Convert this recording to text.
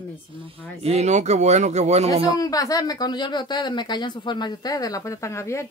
Mismo. Ay, sí. Y no, qué bueno, mamá. Es un placer, cuando yo veo a ustedes, me caí en su forma de ustedes, la puerta están abierta.